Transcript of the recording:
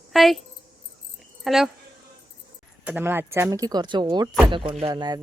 Hi, hello. അപ്പം നമ്മൾ അച്ചാമ്മയ്ക്ക് കുറച്ച് ഓട്സ് ഒക്കെ കൊണ്ടുവന്നായിരുന്നു.